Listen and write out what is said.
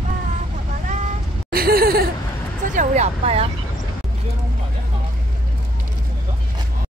서지야, 우리 아빠야.